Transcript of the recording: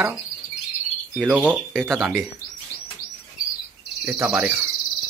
Y luego esta también. Esta pareja.